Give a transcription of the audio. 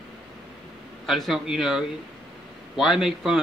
I just don't, you know, why make fun?